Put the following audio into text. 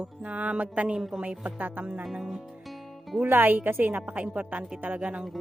Na magtanim kung may pagtatamnan ng gulay kasi napaka-importante talaga ng gulay.